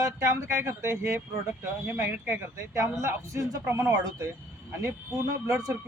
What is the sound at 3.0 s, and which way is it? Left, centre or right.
Speech, right.